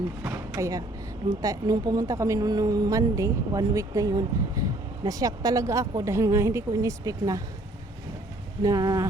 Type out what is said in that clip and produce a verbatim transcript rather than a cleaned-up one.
Kaya nung, ta- nung pumunta kami nung, nung Monday, one week ngayon, nashock talaga ako dahil nga hindi ko in-expect na na.